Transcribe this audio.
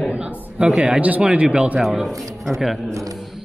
Okay, I just want to do Bell Tower. Okay.